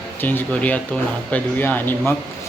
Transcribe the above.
Change करूया, तोंड हातपाय धुऊया आणि मग.